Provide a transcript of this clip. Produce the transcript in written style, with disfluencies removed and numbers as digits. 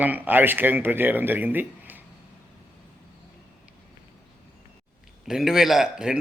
ఆవిష్కరింపజేయడం జరిగింది. 2002.